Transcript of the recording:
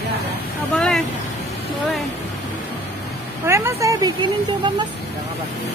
Oh, boleh. Boleh. Boleh Mas, saya bikinin coba Mas. Yang apa?